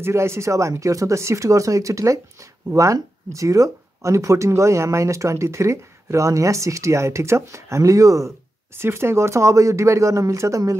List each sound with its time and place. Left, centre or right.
0.0 s speech: right
8.7 s speech: right